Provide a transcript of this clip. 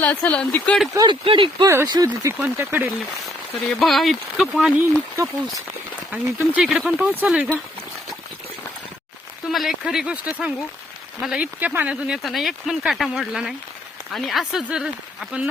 चला चला, आणि ती कड कड कडी शोधते कोणत्या कडेला. तर हे बघा, इतकं पाणी आणि इतका पाऊस. आणि तुमच्या इकडे पण पाऊस चालू आहे का? तुम्हाला एक खरी गोष्ट सांगू, मला इतक्या पाण्यातून येताना एक पण काटा मोडला नाही. आणि असं जर आपण.